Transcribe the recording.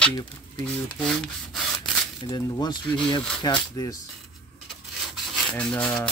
PU foam, and then once we have cast this and